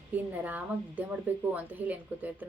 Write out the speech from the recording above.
ಇನ್ನು ಆರಾಮಾಗಿ ನಿದ್ದೆ ಮಾಡಬೇಕು ಅಂತ ಹೇಳಿ ಅನ್ಕೋತಾ ಇರ್ತಾನೆ.